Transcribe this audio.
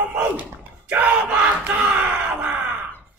Mau! Kia mataara!